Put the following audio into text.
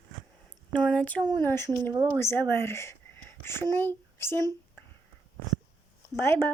Ну а на цьому наш міні-влог завершений. Всім bye-bye!